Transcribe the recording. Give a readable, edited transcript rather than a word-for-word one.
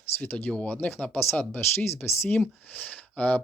Світодіодних на Passat B6, B7.